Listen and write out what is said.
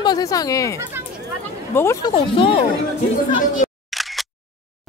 봐, 세상에. 먹을 수가 없어.